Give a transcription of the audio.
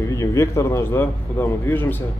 Видим вектор наш, да, куда мы движемся.